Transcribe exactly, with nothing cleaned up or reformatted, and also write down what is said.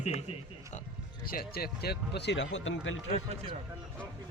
Check check check પછી રાખો તમે, પેલી ટ્રોફી.